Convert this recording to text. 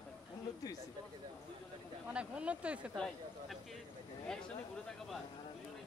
উন্নতি হয়েছে, অনেক উন্নত হয়েছে। তাই। একসাথে ঘুরে তাকাবা।